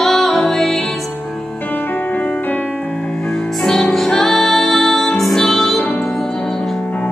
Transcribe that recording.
Always be so calm, so cool.